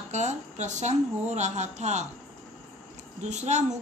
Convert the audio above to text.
कर प्रसन्न हो रहा था। दूसरा मुख।